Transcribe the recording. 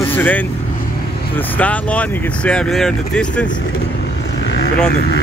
Opposite end to the start line, you can see over there in the distance, but on the